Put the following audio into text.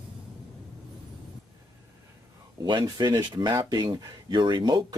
When finished mapping your remote